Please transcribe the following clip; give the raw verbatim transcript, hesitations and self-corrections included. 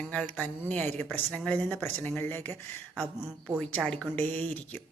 തന്നെയായിരിക്കും. പ്രശ്നങ്ങളിൽ നിന്ന് പ്രശ്നങ്ങളിലേക്ക് പോയി ചാടിക്കൊണ്ടേയിരിക്കും.